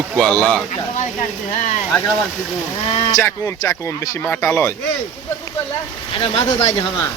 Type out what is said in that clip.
আল্লাহ। চাকন চাকন বেশি মাটা লয়। মাথা।